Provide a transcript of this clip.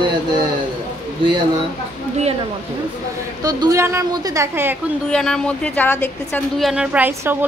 2 আনা। 2 আনার মধ্যে। তো 2 আনার মধ্যে দেখাই এখন। 2 আনার মধ্যে যারা দেখতে চান, 2 আনার প্রাইসটাও।